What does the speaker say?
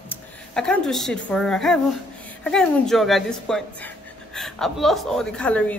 I can't do shit for her. I can't even jog at this point. I've lost all the calories.